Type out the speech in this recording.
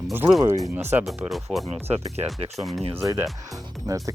Можливо, і на себе переоформлю. Це таке, якщо мені зайде.